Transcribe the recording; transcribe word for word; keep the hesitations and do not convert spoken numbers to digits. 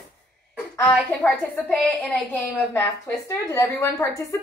I can participate in a game of Math Twister. Did everyone participate?